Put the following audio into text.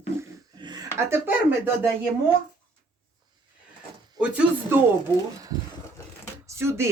А тепер ми додаємо оцю здобу сюди.